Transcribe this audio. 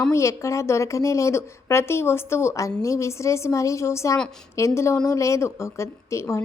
ఎక్కడా దొరకనే లేదు. ప్రతి వస్తువు అన్నీ విసిరేసి మరీ చూశాము, ఎందులోనూ లేదు. ఒకటి.